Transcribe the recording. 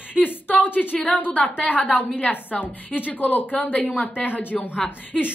Estou te tirando da terra da humilhação e te colocando em uma terra de honra.